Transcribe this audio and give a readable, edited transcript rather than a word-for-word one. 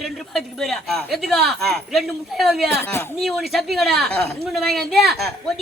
2 ரூபாய்க்கு பேரு எதுக்கா? ரெண்டு முட்டாய் வாங்க, நீ ஒண்ணு சப்பிங்கடா, இன்னொன்னு வாங்கி வந்து.